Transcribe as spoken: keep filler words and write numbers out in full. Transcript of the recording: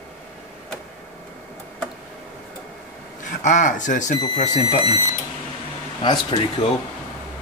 Ah, it's a simple pressing button. That's pretty cool.